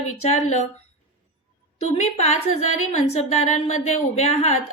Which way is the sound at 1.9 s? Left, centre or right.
Left.